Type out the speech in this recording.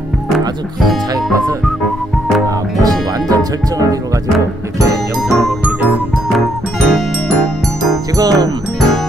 아주 큰 자객밭을 꽃이 완전 절정을 이뤄가지고 이렇게 영상을 올리게 됐습니다. 지금.